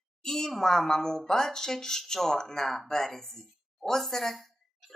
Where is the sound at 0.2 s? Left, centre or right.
Centre.